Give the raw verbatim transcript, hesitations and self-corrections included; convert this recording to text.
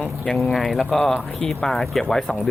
ยังไงแล้วก็ขี้ปลาเก็บไว้สองเดือน